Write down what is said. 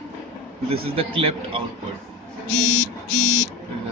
This is the clipped output.